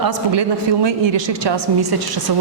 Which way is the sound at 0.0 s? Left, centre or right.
Right.